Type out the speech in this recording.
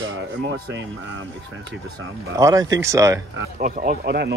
So it might seem expensive to some, but I don't think so. I don't.